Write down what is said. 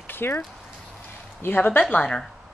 Here you have a bed liner.